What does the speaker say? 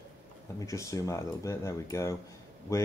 Let me just zoom out a little bit. There we go.